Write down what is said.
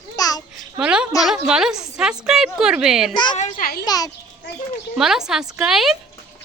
বলো বলো বলো, সাবস্ক্রাইব করবেন। বলো সাবস্ক্রাইব।